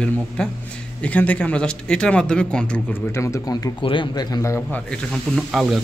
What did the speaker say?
মুখটা এখান থেকে আমরা জাস্ট এটার মাধ্যমে কন্ট্রোল করবো, এটার মধ্যে কন্ট্রোল করে আমরা এখানে লাগাবো। আর এটা সম্পূর্ণ আলগা।